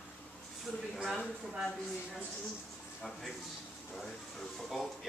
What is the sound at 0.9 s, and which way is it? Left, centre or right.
Speech, centre.